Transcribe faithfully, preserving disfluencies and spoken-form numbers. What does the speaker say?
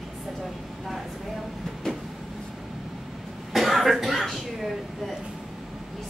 Consider that as well. You have to make sure that you